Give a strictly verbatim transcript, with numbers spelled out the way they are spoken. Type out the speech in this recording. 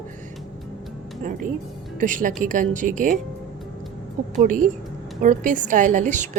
ನೋಡಿ, ಕುಶಲಕ್ಕಿ ಗಂಜಿಗೆ ಉಪ್ಪುಡಿ ಉಡುಪಿ ಸ್ಟೈಲಲ್ಲಿ.